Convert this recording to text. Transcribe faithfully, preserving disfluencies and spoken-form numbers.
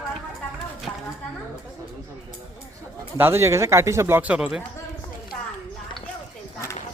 दादा जे कसं काठीचे ब्लॉक सर होते.